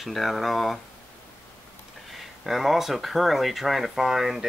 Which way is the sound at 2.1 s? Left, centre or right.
Centre.